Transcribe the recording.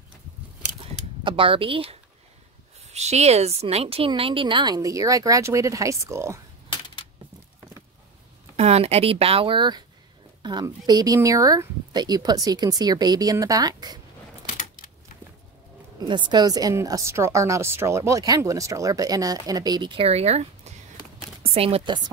A Barbie. She is 1999, the year I graduated high school. An Eddie Bauer baby mirror that you put so you can see your baby in the back. This goes in a stroller, or not a stroller. Well, it can go in a stroller, but in a baby carrier. Same with this